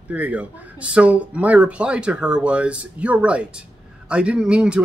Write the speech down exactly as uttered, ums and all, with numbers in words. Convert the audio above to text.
There you go. So my reply to her was, "You're right. I didn't mean to.